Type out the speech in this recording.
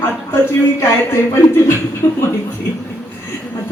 आत्ताची मी काय ते पण तिला माहिती. आता.